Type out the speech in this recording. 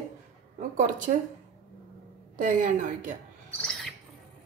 കുറച്ച് തേങ്ങ എണ്ണ ഒഴിക്കുക.